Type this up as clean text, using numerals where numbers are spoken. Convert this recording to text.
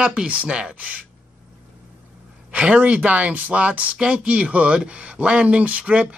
Nappy Snatch. Hairy dime slot, skanky hood, landing strip,